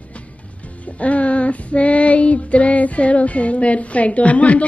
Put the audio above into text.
6300. Perfecto. Vamos entonces.